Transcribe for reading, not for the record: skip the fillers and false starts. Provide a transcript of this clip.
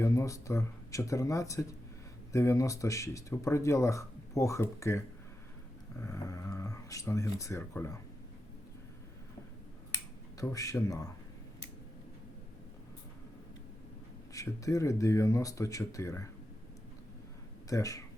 90, 14, 96. У пределах похибки штангенциркуля. Товщина 4,94. Теж.